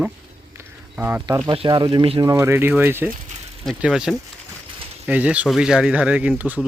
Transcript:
আর তার পাশে আরও যে মেশিনগুলো আমার রেডি হয়েছে দেখতে পাচ্ছেন, এই যে সবই চারিধারে কিন্তু শুধু।